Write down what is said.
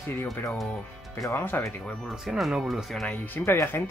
Y digo, pero vamos a ver, digo, ¿evoluciona o no evoluciona? Y siempre había gente.